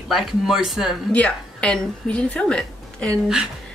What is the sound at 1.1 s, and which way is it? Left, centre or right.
A woman's voice, centre.